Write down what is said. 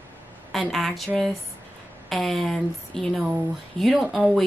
An actress, and you know, you don't always